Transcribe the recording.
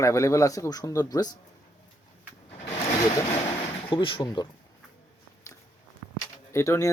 Available আছে। খুব সুন্দর ড্রেস, এটা খুবই সুন্দর। এটাও নিয়ে।